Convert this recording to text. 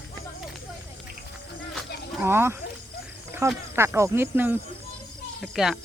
อ๋อ เขาตัดออกนิดนึง แล้วก็